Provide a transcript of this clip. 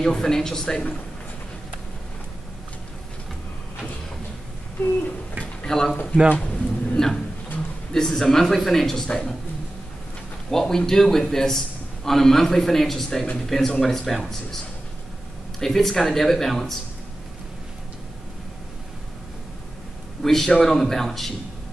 Annual financial statement? Hello? No. No. This is a monthly financial statement. What we do with this on a monthly financial statement depends on what its balance is. If it's got a debit balance, we show it on the balance sheet.